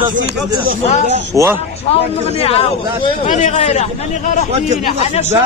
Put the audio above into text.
Wah.